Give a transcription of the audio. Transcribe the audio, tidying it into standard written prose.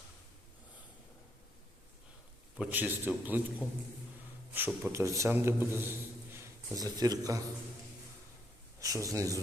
Почистив плитку, що по торцям, де буде затірка, що знизу.